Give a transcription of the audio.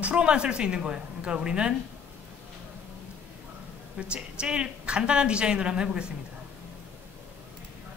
프로만 쓸 수 있는 거예요. 그러니까 우리는 제일 간단한 디자인으로 한번 해보겠습니다.